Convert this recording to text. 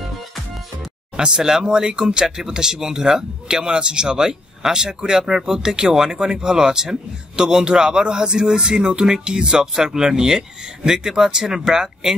আসসালামু আলাইকুম চাকরি প্রত্যাশী বন্ধুরা, কেমন আছেন সবাই? আশা করি আপনারা প্রত্যেকে অনেক অনেক ভালো আছেন। তো বন্ধুরা, আবারও হাজির হয়েছি নতুন একটি জব সার্কুলার নিয়ে। দেখতে পাচ্ছেন ব্র্যাক।